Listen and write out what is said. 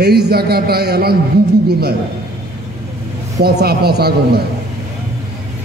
এই জায়গাটা এলাং গুগু গোনায়, পচা পচা গোনায়।